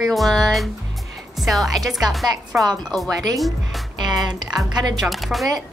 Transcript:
Everyone. So I just got back from a wedding and I'm kind of drunk from it.